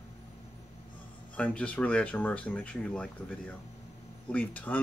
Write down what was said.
I'm just really at your mercy. Make sure you like the video. Leave tons.